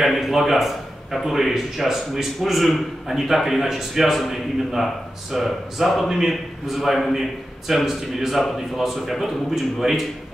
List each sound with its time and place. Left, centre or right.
0.0 s a man's voice: centre